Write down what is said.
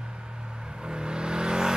(no speech)